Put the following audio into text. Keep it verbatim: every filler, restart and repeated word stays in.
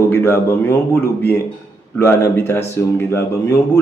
Ou gen dwa ban m yon boul oubyen lwa nan bitasyon m gen dwa ban m yon boul.